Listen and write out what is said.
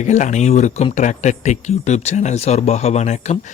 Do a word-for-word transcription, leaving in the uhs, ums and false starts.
அனைவருக்கும் tractor tech YouTube channel சார்பாக வணக்கம்.